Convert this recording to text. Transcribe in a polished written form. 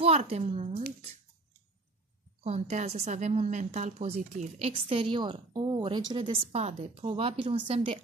Foarte mult contează să avem un mental pozitiv. Exterior, o, regele de spade, probabil un semn de